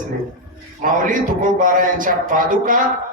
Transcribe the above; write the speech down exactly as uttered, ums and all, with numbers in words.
माऊली तुकोबारायांच्या पादुका.